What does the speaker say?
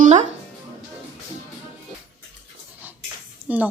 না।